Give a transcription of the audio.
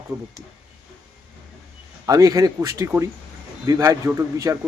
চক্রবর্তী। আমি এখানে কুষ্টি করি, বিবাহের জটক বিচার করি।